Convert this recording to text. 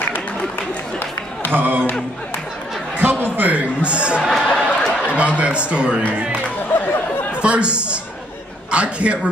Couple things about that story. First, I can't remember.